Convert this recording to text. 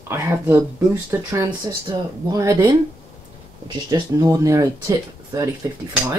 I have the booster transistor wired in, which is just an ordinary TIP 3055.